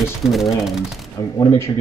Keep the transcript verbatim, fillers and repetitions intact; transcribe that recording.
Just screwing around. I wanna make sure.